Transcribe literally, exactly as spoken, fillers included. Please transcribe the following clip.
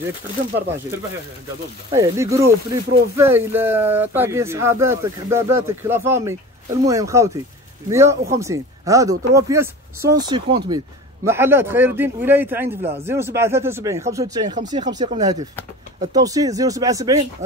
تخدم partager. تربح يا cadeau. اي les groupes، les profils، taguer صحاباتك، حباباتك، la famille. المهم خاوتي مية وخمسين هادو trois pièces مية وخمسين mille. محلات خير الدين، ولاية عين دفله، صفر سبعة ثلاثة وسبعين خمسة وتسعين خمسين خمسين رقم الهاتف. التوصيل صفر سبعة سبعين.